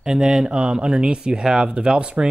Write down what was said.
And then underneath you have the valve spring.